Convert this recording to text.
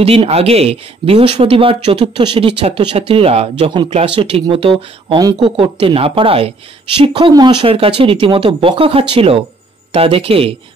দুদিন আগে বৃহস্পতিবার চতুর্থ শ্রেণীর ছাত্রছাত্রীরা যখন ক্লাসে ঠিকমতো অঙ্ক করতে না পারায় শিক্ষক মহাশয়ের কাছে রীতিমতো বকা খাচ্ছিল, তা দেখে